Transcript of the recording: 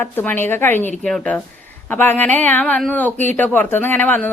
10 മണിയൊക്കെ കഴിഞ്ഞിരിക്കുന്നു കേട്ടോ. അപ്പം അങ്ങനെ ഞാൻ വന്ന് നോക്കിയിട്ടോ, പുറത്തുനിന്ന് ഇങ്ങനെ വന്ന്.